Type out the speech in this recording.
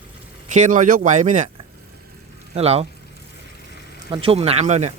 เคนเรายกไหวไหมเนี่ย นั่นเหรอ มันชุ่มน้ำแล้วเนี่ย